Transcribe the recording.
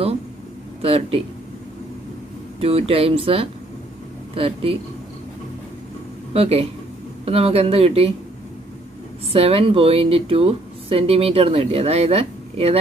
30, 2 times 30. Okay, അപ്പം നമുക്ക് എന്ത് കിട്ടി? 7.2 സെൻറ്റിമീറ്റർ എന്ന് കിട്ടി. അതായത് ഏതാ?